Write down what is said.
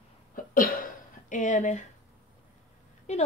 And, you know,